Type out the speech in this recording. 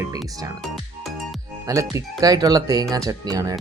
ടേസ്റ്റാണ്. നല്ല തിക്കായിട്ടുള്ള തേങ്ങാ ചട്നിയാണ്.